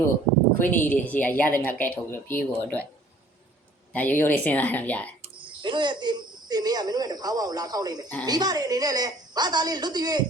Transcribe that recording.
ခွေးနီတွေရှိရရတဲ့မြကဲထုတ်ပြီးပြေးဖို့အတွက်ဒါရိုးရိုးလေးစဉ်းစားရရတယ် မင်းတို့ရဲ့တင်မင်းကမင်းတို့ရဲ့တကားဝကိုလာခောက်လိမ့်မယ်မိဘတွေအနေနဲ့လည်းငါသားလေးလွတ်တရွေ့။